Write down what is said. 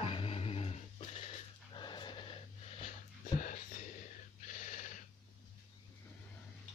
30.